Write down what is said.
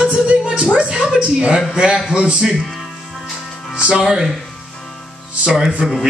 Something much worse happened to you. I'm back, Lucy. Sorry. Sorry for the